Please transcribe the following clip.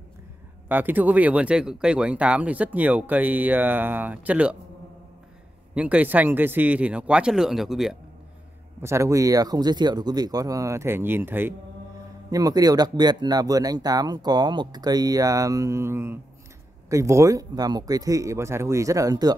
Và kính thưa quý vị, ở vườn cây của anh Tám thì rất nhiều cây chất lượng. Những cây xanh, cây si thì nó quá chất lượng rồi quý vị ạ. Bonsai Đức Huy không giới thiệu thì quý vị có thể nhìn thấy. Nhưng mà cái điều đặc biệt là vườn anh Tám có một cây vối và một cây thị Bonsai Đức Huy rất là ấn tượng.